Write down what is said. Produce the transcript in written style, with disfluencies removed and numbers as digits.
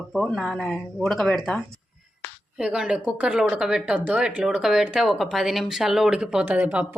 పప్పు నాన ఉడకబెడతా. ఇదిగోండి, కుక్కర్లో ఉడకబెట్టొద్దు, ఇట్లా ఉడకబెడితే ఒక 10 నిమిషాల్లో ఉడికిపోతుంది పప్పు.